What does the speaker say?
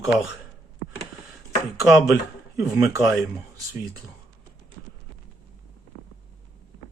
Руках цей кабель і вмикаємо світло.